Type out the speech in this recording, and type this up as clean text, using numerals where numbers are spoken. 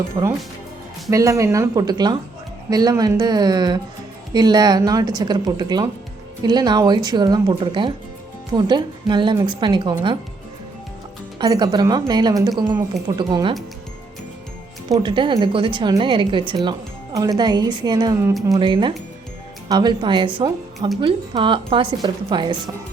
போகிறோம். வெல்லம் வேணாலும் போட்டுக்கலாம். வெல்லம் வந்து இல்லை நாட்டு சக்கரை போட்டுக்கலாம். இல்லை நான் ஒயிட் சுகர் தான் போட்டிருக்கேன். போட்டு நல்லா மிக்ஸ் பண்ணிக்கோங்க. அதுக்கப்புறமா மேலே வந்து குங்குமப்பூ போட்டுக்கோங்க. போட்டுட்டு அது கொதிச்ச உடனே இறக்கி வச்சிடலாம். அவ்வளோதான், ஈஸியான முறையில் அவல் பாயசம், அவல் பாசிப்பருப்பு பாயசம்.